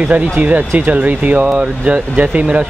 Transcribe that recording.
सारी चीज़ें अच्छी चल रही थी और जैसे ही मेरा।